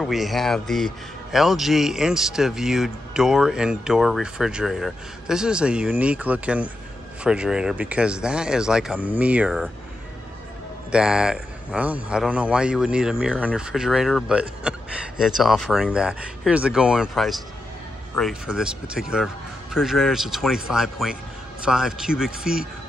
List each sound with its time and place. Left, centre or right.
0.0 s a man's voice: centre
10.9 s a man's voice: centre